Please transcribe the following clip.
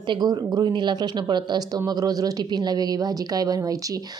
ते गृहिणीला प्रश्न पडत असतो, मग रोज रोज टिफिनला वेगळी भाजी काय बनवायची?